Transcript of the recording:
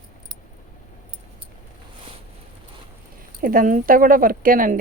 ఇదంతా కూడా వర్కేనండి.